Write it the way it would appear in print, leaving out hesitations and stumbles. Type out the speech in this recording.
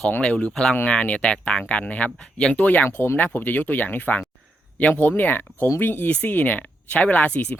ของเหลวหรือพลังงานเนี่ยแตกต่างกันนะครับ อย่างตัวอย่างผมนะผมจะยกตัวอย่างให้ฟัง อย่างผมเนี่ยผมวิ่ง easy เนี่ยใช้เวลา